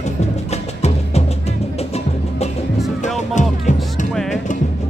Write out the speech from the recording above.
This is Del Marking Square.